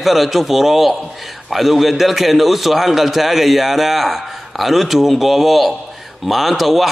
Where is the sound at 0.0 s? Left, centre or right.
Centre.